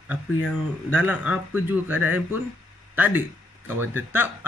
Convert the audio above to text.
Apa yang dalam apa jua keadaan pun tak ada. Kawan tetap.